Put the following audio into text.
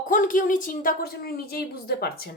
কখন কি উনি চিন্তা করছেন উনি নিজেই বুঝতে পারছেন।